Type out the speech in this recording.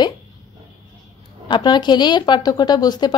আপনারা খেলেই এর পার্থক্যটা বুঝতে পারবেন।